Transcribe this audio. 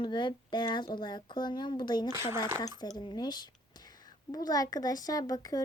Böyle beyaz olarak kullanıyorum. Bu da yine Faber-Castell'inmiş. Bu da arkadaşlar bakıyorum.